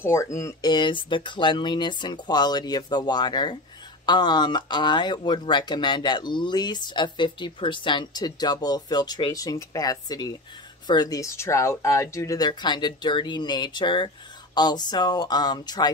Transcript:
Important is the cleanliness and quality of the water. I would recommend at least a 50% to double filtration capacity for these trout due to their kind of dirty nature. Also, try